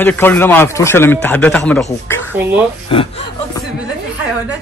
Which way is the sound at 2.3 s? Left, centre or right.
Centre.